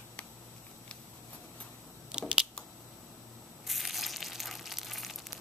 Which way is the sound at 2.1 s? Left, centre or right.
Centre.